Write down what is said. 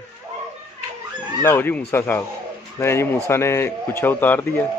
लाओ जी मूसा साहब। नहीं जी, मूसा ने गुच्छा उतार दिया।